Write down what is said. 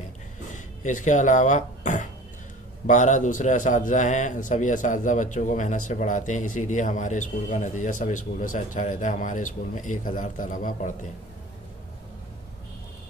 इसके अलावा 12 दूसरे असातिज़ा हैं। सभी असातिज़ा बच्चों को मेहनत से पढ़ाते हैं, इसीलिए हमारे स्कूल का नतीजा सब स्कूलों से अच्छा रहता है। हमारे स्कूल में 1000 तलबा पढ़ते हैं।